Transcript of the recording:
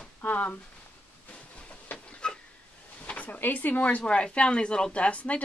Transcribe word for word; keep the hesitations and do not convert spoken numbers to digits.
Um, so A C Moore is where I found these little desks, and they